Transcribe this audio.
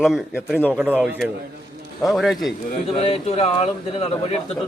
എത്രയും നോക്കേണ്ടത് ആവശ്യമാണ്. ഒരാഴ്ചയായി. ഇതുവരെയായിട്ട് ഒരാളും ഇതിന് നടപടി എടുത്തിട്ട്.